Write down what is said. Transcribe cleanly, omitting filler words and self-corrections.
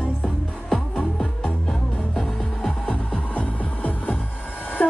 心，我彷彿有。